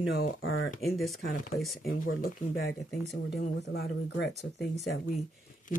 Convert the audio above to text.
are in this kind of place and we're looking back at things and we're dealing with a lot of regrets or things that we,